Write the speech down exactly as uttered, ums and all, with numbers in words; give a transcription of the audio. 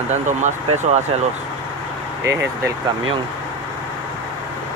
Dando más peso hacia los ejes del camión.